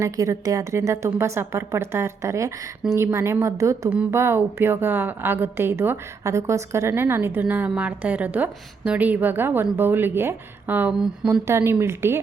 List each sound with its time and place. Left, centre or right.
0.0 s a woman's voice: right
3.8 s a woman's voice: centre
4.1 s a woman's voice: right
6.2 s a woman's voice: right
7.4 s a woman's voice: right
10.9 s speech: centre
11.3 s a woman's voice: right